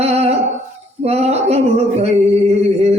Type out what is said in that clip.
పాపము.